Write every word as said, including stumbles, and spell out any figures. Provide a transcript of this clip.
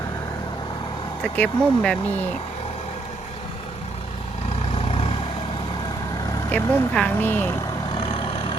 จะเก็บมุมแบบนี้ เก็บมุมข้างนี้